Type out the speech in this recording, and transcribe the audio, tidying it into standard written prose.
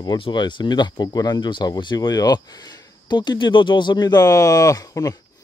볼 수가 있습니다. 복권 한 줄 사보시고요. 토끼띠도 좋습니다. 오늘.